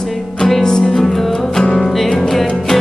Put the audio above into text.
Take place in your.